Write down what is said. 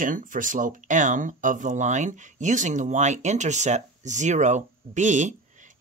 For slope m of the line using the y-intercept 0, b.